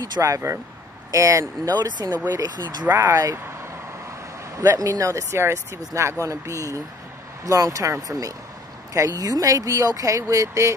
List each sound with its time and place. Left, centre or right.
0.2 s speech: right
1.7 s speech: right
2.3 s speech: right
3.0 s speech: right
4.6 s speech: right